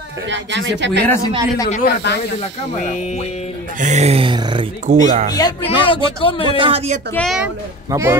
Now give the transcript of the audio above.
Si se pudiera sentir el olor a través de la cámara. ¡Qué ricura! Y el primero que come, ve. A dieta, ¿Qué? No puedo.